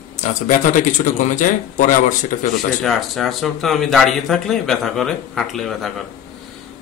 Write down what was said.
আচ্ছা, ব্যথাটা কিছুটা কমে যায়, পরে আবার সেটা ফেরত আসে। সেটা আসছে। আসলে তো আমি দাঁড়িয়ে থাকলে ব্যথা করে, হাঁটলে ব্যথা করে।